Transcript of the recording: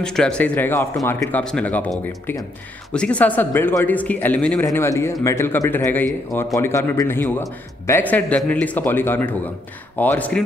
Strap size रहेगा, after market का आप इसमें लगा पाओगे, ठीक है। उसी के साथ साथ बिल्ड क्वालिटी इसकी एल्यूमिनियम रहने वाली है, मेटल का बिल्ड रहेगा ये और पॉलीकार्बोनेट बिल्ड नहीं होगा। Back side definitely इसका पॉलीकार्बोनेट होगा। और स्क्रीन